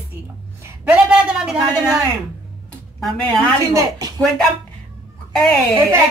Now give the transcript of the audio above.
Estilo. Pero espérate, mami, déjame terminar. Dame algo. Cuéntame.